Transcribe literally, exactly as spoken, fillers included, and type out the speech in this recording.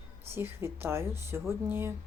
Всіх вітаю! Сьогодні